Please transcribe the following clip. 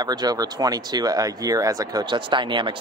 Average over 22 a year as a coach. That's dynamic.